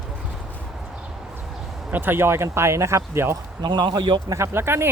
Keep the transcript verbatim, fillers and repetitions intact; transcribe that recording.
ก็ทยอยกันไปนะครับ เดี๋ยวน้องๆเขายกนะครับ แล้วก็นี่